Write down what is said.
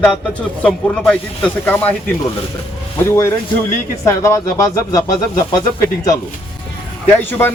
दातच संपूर्ण पाहिजे तसं काम आहे तीन रोलरचं. म्हणजे वैरण ठेवली की सरदा झपाझप झपाझप झपाझप कटिंग चालू. त्या हिशोबाने.